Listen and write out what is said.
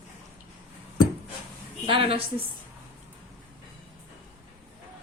দাঁড়ান, আসতেছি।